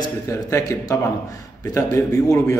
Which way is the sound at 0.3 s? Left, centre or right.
Left.